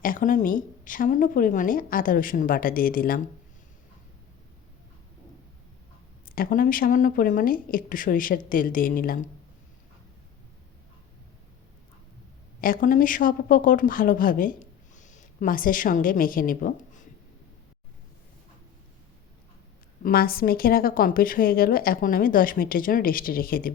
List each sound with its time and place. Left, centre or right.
0.0 s a woman's voice: left
6.2 s a woman's voice: left
12.6 s a woman's voice: left
20.0 s a woman's voice: left